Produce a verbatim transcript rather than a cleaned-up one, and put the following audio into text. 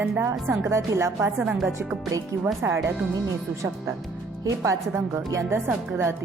यंदा संक्रांतीला पाच रंगाचे कपडे किंवा साड्या तुम्ही नेसू शकतात. हे पाच रंग यंदा संक्रांती.